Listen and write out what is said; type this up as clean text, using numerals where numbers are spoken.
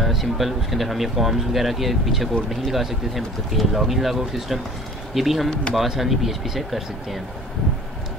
Simple उसके अंदर हम ये फॉर्म्स वगैरह के पीछे कोड नहीं लगा सकते थे, मतलब कि log in log out system, ये भी हम बआसानी PHP से कर सकते हैं।